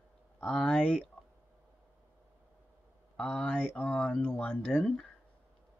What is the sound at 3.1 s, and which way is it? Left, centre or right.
Speech, centre.